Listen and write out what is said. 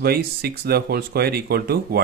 By 6 the whole square equal to 1.